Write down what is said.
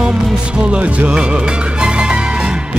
Solacak.